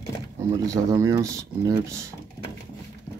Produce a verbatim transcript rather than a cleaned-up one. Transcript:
რომელიც ადამიანს ვნებს.